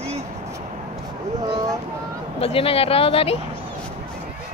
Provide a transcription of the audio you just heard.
¿Vas bien agarrado, Dari?